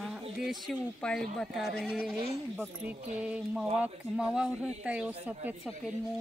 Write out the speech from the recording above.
देशी उपाय बता रहे हैं। बकरी के मवा मवा रहता है, वो सफ़ेद सफ़ेद मुंह।